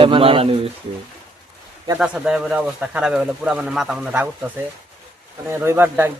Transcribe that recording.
মানে কেদা সাদা এবারে অবস্থা খারাপ হয়ে গেলে পুরা মানে মাথা মানে রাগ উঠতেছে। মানে রবিবার ডাক।